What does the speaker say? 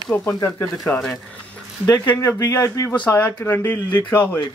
Open करके दिखा रहे हैं, देखेंगे VIP वसाया करंडी लिखा होएगा।